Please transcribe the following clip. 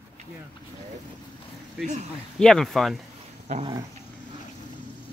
Yeah. Basically. You having fun?